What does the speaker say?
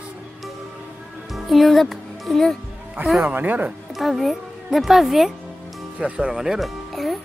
E não dá pra... E não... Achou ela maneira? Dá pra ver. Dá pra ver. Você achou ela maneira? É.